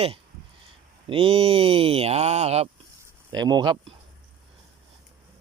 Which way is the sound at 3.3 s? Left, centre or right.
Centre.